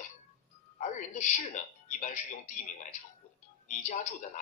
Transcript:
而人的氏呢，一般是用地名来称呼的。你家住在哪？